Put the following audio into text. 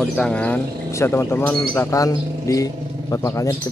Di tangan bisa teman-teman letakkan di tempat makannya.